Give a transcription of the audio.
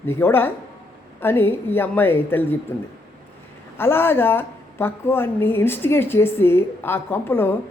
నీకెవడా అని ఈ అమ్మాయి తల్లి చెప్తుంది. అలాగా పక్కవాడిని ఇన్స్టిగేట్ చేసి ఆ కొంపలో.